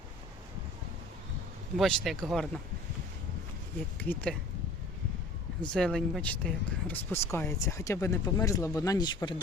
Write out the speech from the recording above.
Бачите, як гарно, як квіти. Зелень, бачите, як розпускається. Хоча б не померзла, бо на ніч перед.